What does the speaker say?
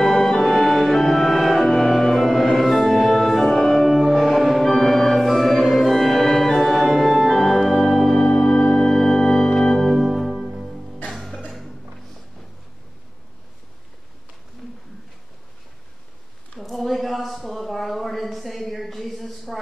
The Holy Gospel of our Lord and Savior Jesus Christ.